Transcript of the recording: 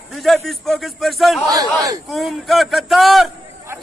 BJP spokesperson, कौम का गद्दार।